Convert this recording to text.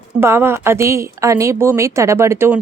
బావా అది అని భూమి తడబడుతూ.